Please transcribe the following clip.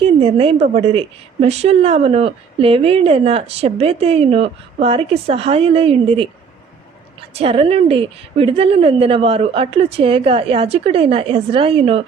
నిర్ణయింపబడిరి. మెషుల్లామును లేవీయుడైన షబ్బెతైయును వారికి సహాయులై ఉండిరి. చెర నుండి విడుదల నొందిన వారు అట్లు చేయగా యాజకుడైన ఎజ్రాయును